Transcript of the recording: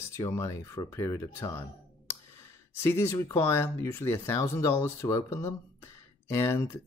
Your money for a period of time. CDs require usually $1,000 to open them, and